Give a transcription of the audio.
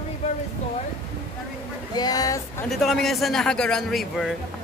River Resort. Yes, andito kami ngayon sa Nahagaran River.